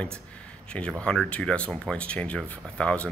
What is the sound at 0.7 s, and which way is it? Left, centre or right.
Speech, centre.